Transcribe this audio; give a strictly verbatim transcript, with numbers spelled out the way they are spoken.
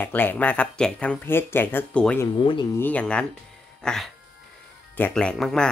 กแหลกมากครับแจกทั้งเพชรแจกทั้งตั๋วอย่างงู้นอย่างนี้อย่างนั้น อ่ะ แจกแหลกมากๆ